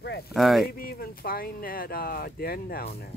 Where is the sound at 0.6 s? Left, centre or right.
Left.